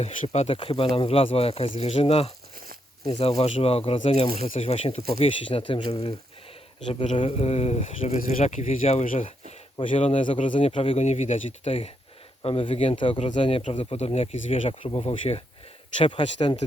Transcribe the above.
Przypadek, chyba nam wlazła jakaś zwierzyna. Nie zauważyła ogrodzenia. Muszę coś właśnie tu powiesić na tym, żeby zwierzaki wiedziały, że bo zielone jest ogrodzenie, prawie go nie widać. I tutaj mamy wygięte ogrodzenie. Prawdopodobnie jakiś zwierzak próbował się przepchać tędy.